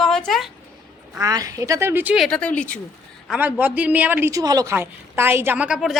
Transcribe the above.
হয়েছে। আর এটাতেও লিচু, এটাতেও লিচু। আমার বদ্দির মেয়ে আবার লিচু ভালো খায়, তাই জামা কাপড়।